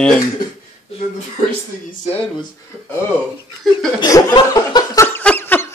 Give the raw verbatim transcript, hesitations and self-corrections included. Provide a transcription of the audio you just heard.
And then the first thing he said was, "Oh."